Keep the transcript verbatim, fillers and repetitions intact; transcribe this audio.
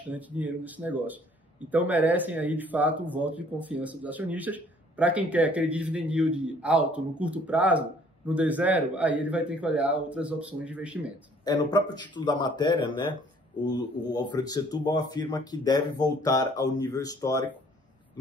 Dinheiro nesse negócio. Então merecem aí, de fato, o voto de confiança dos acionistas. Para quem quer aquele dividend yield alto no curto prazo, no D zero, aí ele vai ter que olhar outras opções de investimento. É, no próprio título da matéria, né, o, o Alfredo Setúbal afirma que deve voltar ao nível histórico.